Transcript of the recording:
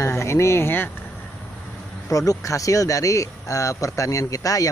Nah, ini ya produk hasil dari pertanian kita yang.